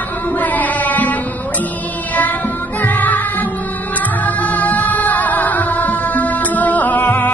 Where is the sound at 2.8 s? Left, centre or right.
Left.